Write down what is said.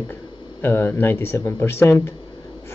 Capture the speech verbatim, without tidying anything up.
uh, ninety-seven percent.